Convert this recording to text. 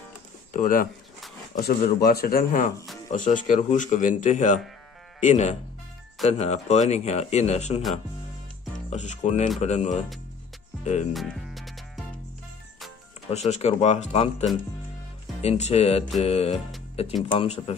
Det var der. Og så vil du bare tage den her, og så skal du huske at vende det her indad, den her bøjning her, indad sådan her. Og så skrue den ind på den måde. Og så skal du bare have stramt den, indtil at din bremse er perfekt.